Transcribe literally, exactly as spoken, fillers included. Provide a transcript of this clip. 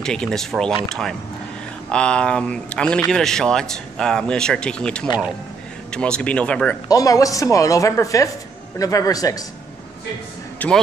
Taking this for a long time. Um, I'm gonna give it a shot. Uh, I'm gonna start taking it tomorrow. Tomorrow's gonna be November. Omar, what's tomorrow? November fifth or November sixth? Sixth. Tomorrow's